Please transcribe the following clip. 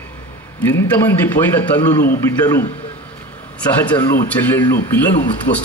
ఎంతమంది పోయిన తల్లులు, బిడ్డలు, సహచరులు, చెల్లెళ్ళు, పిల్లలు గుర్తుకొస్తున్నారు.